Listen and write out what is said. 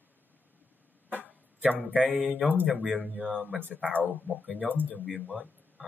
Trong cái nhóm nhân viên, mình sẽ tạo một cái nhóm nhân viên mới.